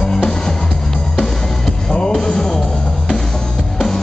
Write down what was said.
Heureusement.